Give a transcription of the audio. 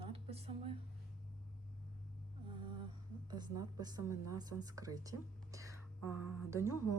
З надписами на санскриті. До нього.